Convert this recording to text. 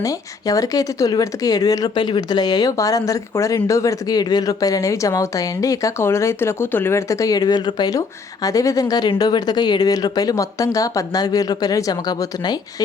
ఎవరికైతే తొలి విడతకు 7,000 రూపాయలు విడుదలయ్యాయో వారందరికీ కూడా రెండో విడతకు 7,000 రూపాయలు అనేవి జమ అవుతాయండి. ఇక కౌలు రైతులకు తొలి విడతగా 7,000 రూపాయలు, అదేవిధంగా రెండో విడతగా 7,000 రూపాయలు, మొత్తంగా 14,000 రూపాయలు అనేవి జమ కాబోతున్నాయి.